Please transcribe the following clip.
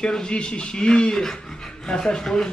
Cheiro de xixi, essas coisas.